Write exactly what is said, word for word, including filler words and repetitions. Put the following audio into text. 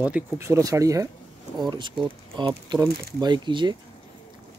बहुत ही खूबसूरत साड़ी है और इसको आप तुरंत बाई कीजिए।